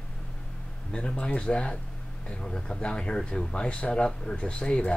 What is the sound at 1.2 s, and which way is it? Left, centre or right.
Speech, centre.